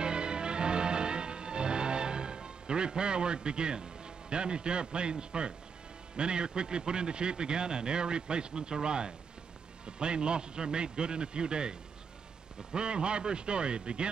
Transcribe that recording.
The repair work begins. Damaged airplanes first. Many are quickly put into shape again and air replacements arrive. The plane losses are made good in a few days. The Pearl Harbor story begins.